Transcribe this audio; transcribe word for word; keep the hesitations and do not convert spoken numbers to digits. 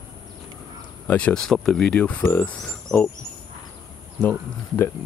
I shall stop the video first. Oh, no, that.